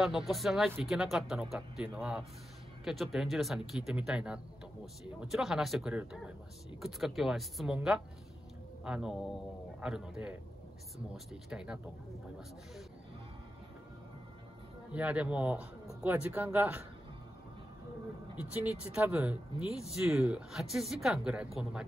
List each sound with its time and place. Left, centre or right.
0.0 s speech: centre
11.5 s speech: centre
14.9 s speech: centre
18.4 s speech: centre